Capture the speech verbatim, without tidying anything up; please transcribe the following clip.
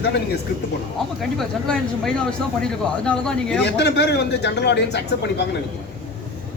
தானே நீங்க ஸ்கிரிப்ட் பண்ணணும். ஆமாம், கண்டிப்பாக ஜென்ரல் ஆடியன்ஸ் மைனாக வச்சு தான் பண்ணிட்டு இருக்கோம். அதனால தான் நீங்கள் இது எத்தனை பேர் வந்து general audience accept பண்ணிப்பாங்கன்னு நினைக்கிறீங்க?